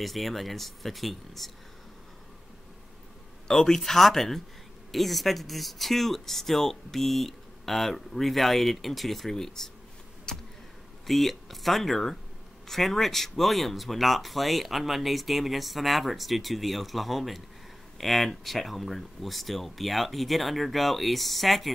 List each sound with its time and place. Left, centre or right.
0.0 s speech: centre
3.4 s speech: centre
10.3 s a sound: centre
11.1 s speech: centre